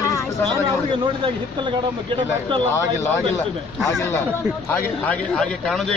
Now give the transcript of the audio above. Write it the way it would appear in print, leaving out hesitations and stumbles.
ನಾನು ಅವರಿಗೆ ನೋಡಿದಾಗ ಹಿತ್ತಲ ಗಿಡ ಗಿಡ ಮತ್ತಲ್ಲ. ಆಗಿಲ್ಲ, ಆಗಿಲ್ಲ, ಆಗಿಲ್ಲ. ಹಾಗೆ ಹಾಗೆ ಹಾಗೆ ಕಾಣುದೇ.